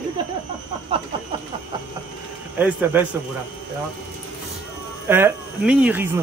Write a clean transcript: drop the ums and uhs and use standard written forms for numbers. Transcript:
Er ist der Beste, Bruder. Ja. Mini-Riesen.